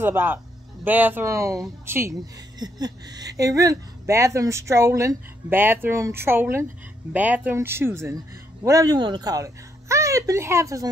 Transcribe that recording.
About bathroom cheating. It really, bathroom strolling, bathroom trolling, bathroom choosing, whatever you want to call it. I have been having some